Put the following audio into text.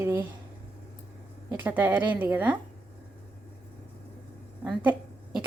ఇది ఇట్లా తయారైంది కదా, అంతే.